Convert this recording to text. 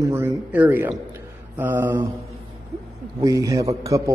Room area. We have a couple.